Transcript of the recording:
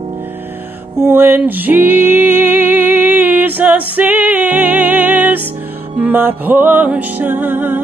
When Jesus is my portion.